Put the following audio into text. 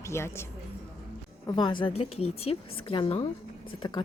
5. Ваза для квітів скляна, це така.